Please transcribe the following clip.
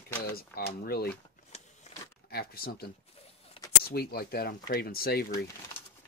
Because I'm really, after something sweet like that, I'm craving savory.